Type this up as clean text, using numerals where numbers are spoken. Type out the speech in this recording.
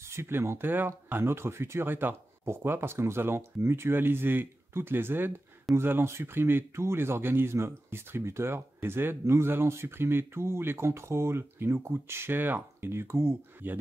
supplémentaire à notre futur État. Pourquoi? Parce que nous allons mutualiser toutes les aides, nous allons supprimer tous les organismes distributeurs des aides, nous allons supprimer tous les contrôles qui nous coûtent cher et du coup, il y a